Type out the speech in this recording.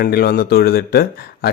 ഫ്രണ്ടിൽ വന്ന് തൊഴുതിട്ട്.